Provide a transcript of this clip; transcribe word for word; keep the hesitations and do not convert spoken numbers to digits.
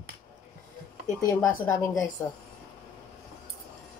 Ito yung baso namin, guys, oh.